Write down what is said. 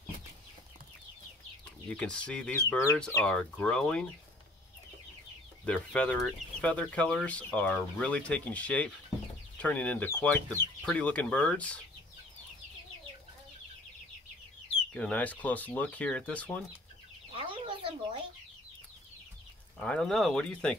You can see these birds are growing. Their feather colors are really taking shape, turning into quite the pretty looking birds. Get a nice close look here at this one. That one was a boy. I don't know. What do you think?